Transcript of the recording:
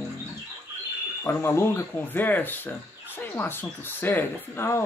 para uma longa conversa, sem um assunto sério. Afinal,